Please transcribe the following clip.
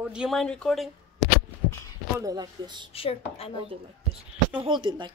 Do you mind recording? Hold it like this. Sure, I Hold it like this. No, hold it like.